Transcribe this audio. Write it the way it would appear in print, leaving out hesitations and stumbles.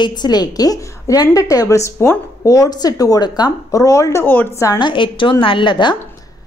ഡേറ്റ്സിലേക്ക് 2 table spoon oats ഇട്ട് കൊടുക്കാം. Rolled oats ആണ് ഏറ്റവും നല്ലത്.